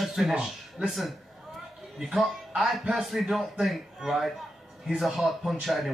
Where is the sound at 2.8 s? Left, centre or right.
Centre.